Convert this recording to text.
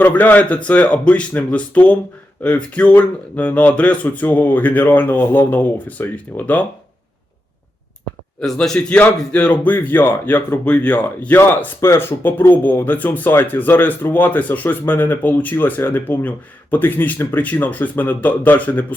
Відправляєте це обичним листом в Кьольн на адресу цього генерального главного офісу їхнього. Да? Значить, як робив я? Як робив я? Я спершу попробував на цьому сайті зареєструватися, щось в мене не вийшло, я не пам'ятаю, по технічним причинам щось в мене далі не.